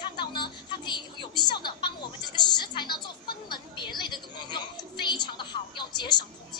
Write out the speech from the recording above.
看到呢，它可以有效的帮我们这个食材呢做分门别类的一个功用，非常的好用，节省空间。